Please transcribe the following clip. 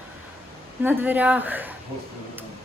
На дверях.